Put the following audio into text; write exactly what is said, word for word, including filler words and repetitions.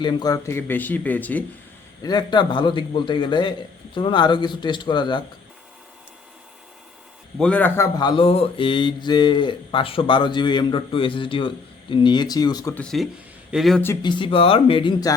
Claim করার থেকে বেশি পেয়েছি। এটা একটা ভালো দিক বলতে গেলে। চলুন, আরও কিছু টেস্ট করা যাক। বলে রাখা ভালো, এই যে পাঁচশো বারো G B M dot two S S D নিয়েছি, ইউজ করতেছি, এটি হচ্ছে পিসি পাওয়ার, মেড ইন।